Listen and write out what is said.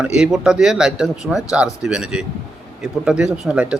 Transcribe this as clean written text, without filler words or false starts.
এই পোর্টটা দিয়ে লাইটটা সবসময় চার্জ দিবেন, এই যে এই পোর্টটা দিয়ে সবসময় লাইটটা।